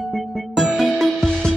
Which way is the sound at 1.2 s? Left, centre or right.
Centre.